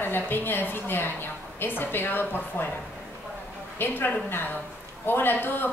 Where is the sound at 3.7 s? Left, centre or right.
Left.